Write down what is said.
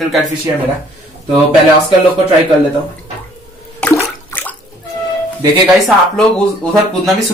Catfish है मेरा। तो पहले ऑस्कर लोग को ट्राई कर लेता हूँ। देखिए गाइस, आप लोग उधर कूदना भी।